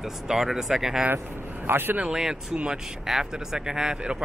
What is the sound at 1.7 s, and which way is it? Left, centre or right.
Speech, right.